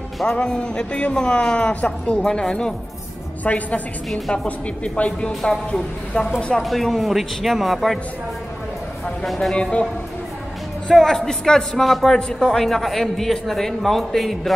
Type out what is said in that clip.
Parang ito yung mga saktuhan na ano, size na 16 tapos 55 yung top tube. Saktong-sakto yung reach niya mga parts. Ang ganda nito. So as discussed mga parts, ito ay naka MDS na rin, mountain.